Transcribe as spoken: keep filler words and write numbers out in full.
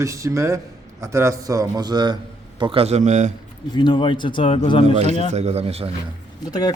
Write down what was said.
Czyścimy. A teraz co? Może pokażemy Winowajcę całego zamieszania. Całego zamieszania. Do tego jak